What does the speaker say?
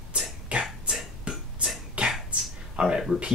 And cats and boots and cats. All right, repeat.